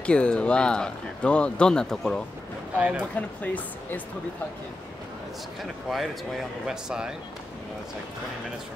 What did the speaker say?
急はどんなところ？ What kind of place is Tobi Takyu? It's kind of quiet. It's way on the west side. It's like 20 minutes from